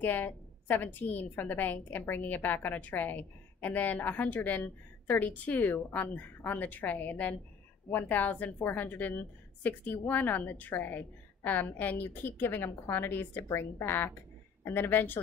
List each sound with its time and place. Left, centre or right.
0.0 s a woman's voice: left